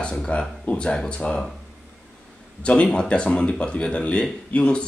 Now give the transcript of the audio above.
आशंका उब्जाएको छ। जमिम हत्या सम्बन्धी प्रतिवेदनले युनुस।